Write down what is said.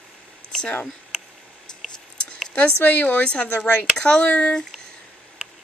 So this way you always have the right color.